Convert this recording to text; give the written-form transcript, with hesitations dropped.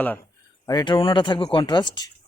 Colour. আর এটার ওনাটা থাকবে কন্ট্রাস্ট।